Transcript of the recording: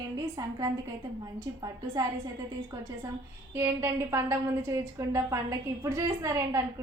అండి, సంక్రాంతికి అయితే మంచి పట్టు శారీస్ అయితే తీసుకొచ్చేసాం. ఏంటండి పండగ ముందు చూపించకుండా పండగకి ఇప్పుడు చూపిస్తున్నారు ఏంటి?